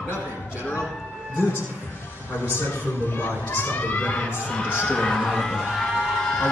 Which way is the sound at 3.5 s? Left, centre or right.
Left.